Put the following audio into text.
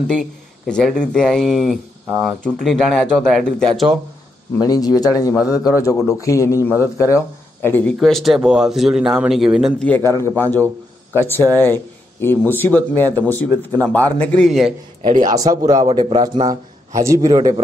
કે જેડી રીતે અહીં ચૂંટણી ટાણે અચો તા એડી રીતે અચો, મણી जी વીચારે जी मदद करो, जेको ॾुखी इन जी मदद करियो। अहिड़ी रिक्वेस्ट है, ॿ हथ जोड़ी ना मणी खे विनंती आहे, कारण કે पंहिंजो कच्छ आहे, ई मुसीबत में आहे त मुसीबत खां ॿाहिरि निकिरी वञे, अहिड़ी आशापुरा वटि प्रार्थना, हाजीपीर वटि।